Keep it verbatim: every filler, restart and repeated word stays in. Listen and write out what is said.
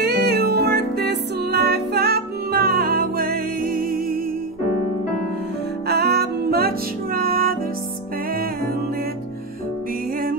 Work this life out my way. I'd much rather spend it being.